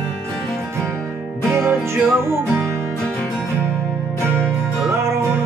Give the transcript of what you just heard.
Being a joke. Well, I don't wanna.